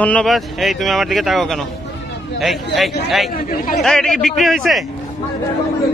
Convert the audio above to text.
ধন্যবাদ। এই তুমি আমার দিকে তাকাও কেন? এই এই এই এই, এটা কি বিক্রি হয়েছে?